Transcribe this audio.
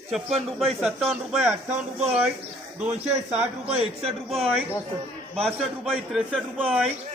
56 रुपये, 57 रुपये, 58 रुपये, 260 रुपये, 61 रुपये, 62 रुपये, 63 रुपये.